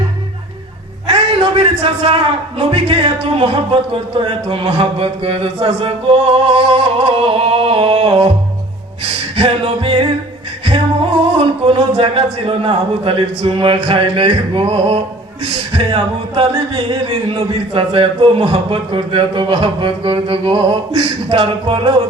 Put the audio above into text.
এই নবীর চাচা নবীকে এত মহব্বত করতো, এত মহব্বত করতো, চাচা গো, হে নবীর এমন কোন জায়গা ছিল না আবু তালিব চুমা খাই নাই গো। হে আবু তালিবের নবীর চাচা এত মহব্বত করতো, এত মহব্বত করতো গো, তারপরেও।